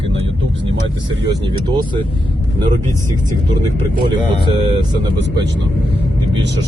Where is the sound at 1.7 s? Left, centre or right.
Centre.